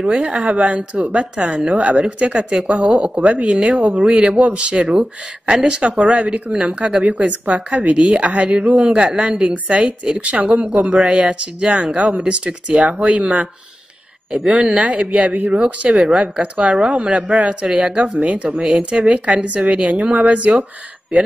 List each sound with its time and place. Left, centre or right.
0.0 s a woman's voice: centre
7.0 s a woman's voice: right
14.8 s a woman's voice: right